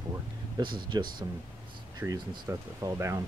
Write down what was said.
This is just some trees and stuff that fell down.